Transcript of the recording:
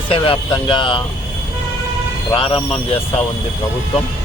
దేశవ్యాప్తంగా ప్రారంభం చేస్తూ ఉంది ప్రభుత్వం.